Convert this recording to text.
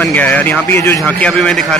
बन गया है यार। यहाँ पे ये जो झांकियाँ भी मैं दिखा।